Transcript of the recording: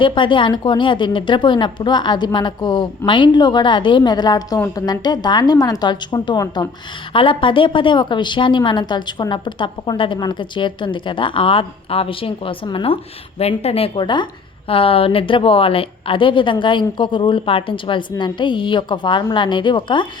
పదే అనుకొని అది నిద్రపోయినప్పుడు అది మనకు మైండ్లో కూడా అదే మెదలాడుతూ ఉంటుందంటే దాన్నే మనం తలుచుకుంటూ ఉంటాం. అలా పదే పదే ఒక విషయాన్ని మనం తలుచుకున్నప్పుడు తప్పకుండా అది మనకు చేరుతుంది కదా. ఆ విషయం కోసం మనం వెంటనే కూడా నిద్రపోవాలి. అదేవిధంగా ఇంకొక రూల్ పాటించవలసిందంటే ఈ యొక్క ఫార్ములా అనేది ఒక